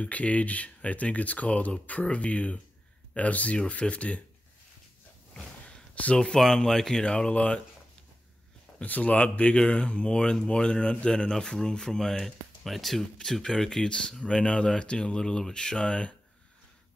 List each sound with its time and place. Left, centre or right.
0.0 s speech: left
5.3 s a sound: centre
6.1 s speech: centre
8.8 s speech: left